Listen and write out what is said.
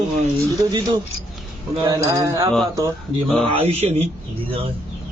Dito, dito. Yan, apat to. Hindi naman naayos yan eh. Hindi na.